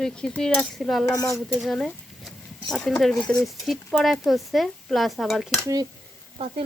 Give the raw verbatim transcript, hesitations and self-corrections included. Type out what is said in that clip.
খিচুড়ি রাখছিল আল্লাহ মাহবুদে জানে, পাতিলটার ভিতরে সিট পড়ায় ফেলছে, প্লাস আবার খিচুড়ি পাতিল।